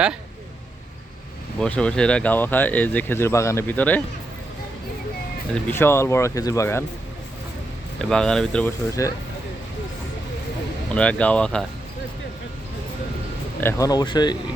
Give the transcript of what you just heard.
হ্যাঁ, বসে বসে এরা গাওয়া খায়। এই যে খেজুর বাগানের ভিতরে, এই যে বিশাল বড় খেজুর বাগান, এই বাগানের ভিতরে বসে বসে ওনারা গাওয়া খায়। এখন অবশ্যই।